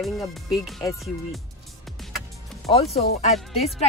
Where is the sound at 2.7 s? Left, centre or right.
Centre.